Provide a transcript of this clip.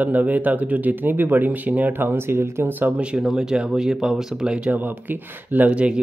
90 तक जो जितनी भी बड़ी मशीनें 58 सीरियल की, उन सब मशीनों में जो है वो ये पावर सप्लाई जो है वो आपकी लग जाएगी।